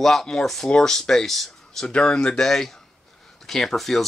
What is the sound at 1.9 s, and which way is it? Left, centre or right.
Speech, centre.